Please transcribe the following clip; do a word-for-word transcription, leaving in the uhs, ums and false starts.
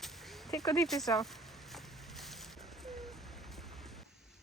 Ти куди пішов?